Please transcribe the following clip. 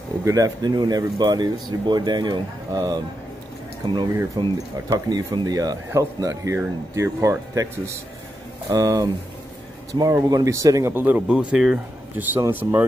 Well, good afternoon, everybody. This is your boy Daniel, coming over here from talking to you from the HealthNut here in Deer Park, Texas. Tomorrow we're going to be setting up a little booth here, just selling some merch.